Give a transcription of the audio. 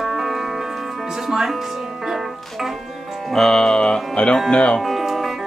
Is this mine? I don't know.